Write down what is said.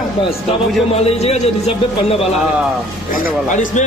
बस तब आपको मान लीजिएगा जो रिजर्व में पड़ने वाला है। हाँ, पड़ने वाला। और इसमें।